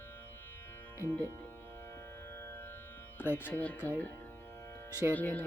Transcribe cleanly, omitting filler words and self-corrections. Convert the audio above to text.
എന്റെ പ്രേക്ഷകർക്കായി ഷെയർ ചെയ്യാൻ.